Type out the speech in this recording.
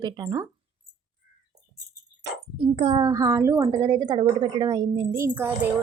పెట్టాను. ఇంకా హాలు వంటగది అయితే తడిగుడ్డ పెట్టడం అయిందండి. ఇంకా దేవుడు.